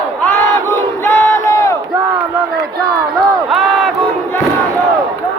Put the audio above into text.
আগুন জ্বালো, জ্বালো রে জ্বালো, আগুন জ্বালো।